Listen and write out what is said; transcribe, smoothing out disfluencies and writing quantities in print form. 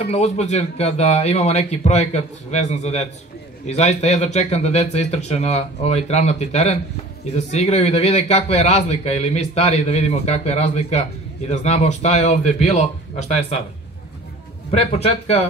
Posebno uzbuđen kada imamo neki projekat vezan za decu. I zaista jedva čekam da deca istrče na ovaj travnati teren i da se igraju i da vide kakva je razlika, ili mi stariji da vidimo kakva je razlika i da znamo šta je ovde bilo, a šta je sada. Pre početka